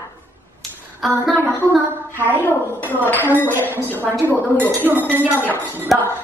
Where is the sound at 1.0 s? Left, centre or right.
Centre.